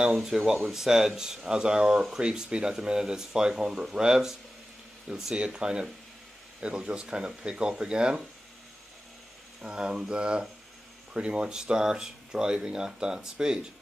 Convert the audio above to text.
Down to what we've said as our creep speed at the minute is 500 revs. You'll see it'll just kind of pick up again and pretty much start driving at that speed.